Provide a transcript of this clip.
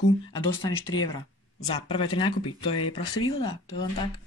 A dostaneš 3 eurá za prvé 3 nákupy. To je proste výhoda, to je len tak.